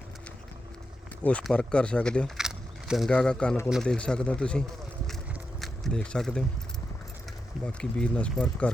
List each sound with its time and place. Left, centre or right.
1.2 s speech: centre
2.4 s a sound: centre
3.1 s speech: centre
5.5 s a sound: centre
6.0 s speech: centre
7.6 s speech: centre